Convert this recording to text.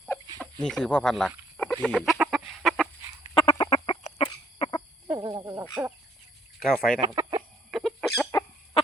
นี่คือพ่อพันธุ์หลักที่ ก้าวไฟนะครับ